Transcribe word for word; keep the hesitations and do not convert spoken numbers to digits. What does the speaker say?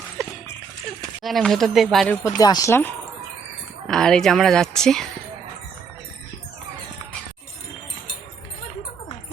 এখানে ভেতর দিয়ে বাইরের উপর দিয়ে আসলাম, আর এই যে আমরা যাচ্ছি।